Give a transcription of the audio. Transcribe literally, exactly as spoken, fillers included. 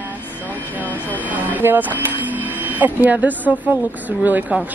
So chill, so calm. Okay, let's. Yeah, this sofa looks really comfortable.